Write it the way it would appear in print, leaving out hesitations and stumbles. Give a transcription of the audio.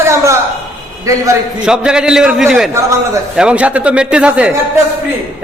আমরা delivery free. সব জায়গায় ডেলিভারি ফ্রি দিবেন? সারা বাংলাদেশ। এবং সাথে তো ম্যাট্রেস আছে। Mattress free.